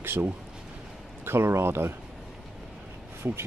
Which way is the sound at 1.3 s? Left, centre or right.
Right.